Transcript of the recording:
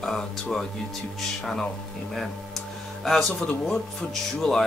to our YouTube channel. Amen. So for the word for July,